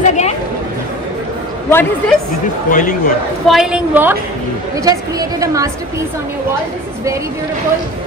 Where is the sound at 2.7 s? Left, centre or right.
Left.